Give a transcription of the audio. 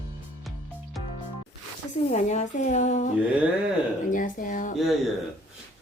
스승님 안녕하세요. 예. 안녕하세요. 예, 예.